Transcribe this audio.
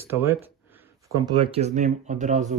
Пістолет. В комплекті з ним одразу.